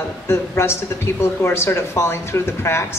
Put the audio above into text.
The rest of the people who are sort of falling through the cracks.